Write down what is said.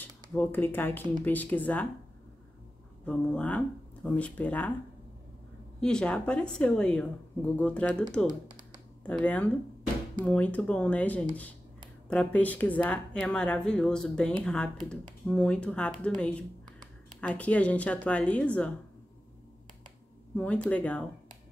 Vou clicar aqui em pesquisar. Vamos lá, vamos esperar. E já apareceu aí, ó, Google Tradutor. Tá vendo? Muito bom, né, gente? Para pesquisar é maravilhoso, bem rápido, muito rápido mesmo. Aqui a gente atualiza, ó. Muito legal.